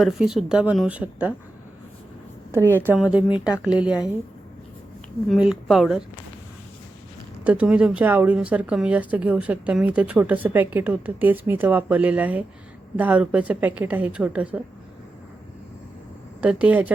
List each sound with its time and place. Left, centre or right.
0.0 s a woman's voice: centre
2.5 s speech: centre
3.2 s speech: centre
3.6 s a woman's voice: centre
5.3 s a woman's voice: centre
7.4 s a woman's voice: centre
16.4 s a woman's voice: centre